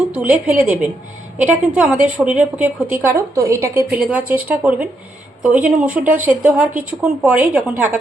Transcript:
তুলে ফেলে দেবেন। এটা কিন্তু আমাদের শরীরের পক্ষে ক্ষতিকারক, তো এটাকে ফেলে দেওয়ার চেষ্টা করবেন। তো এই জন্য মুসুর ডাল সেদ্ধ হওয়ার কিছুক্ষণ পরেই যখন ঢাকা